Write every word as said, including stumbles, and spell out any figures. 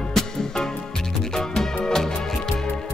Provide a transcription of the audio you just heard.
(no speech)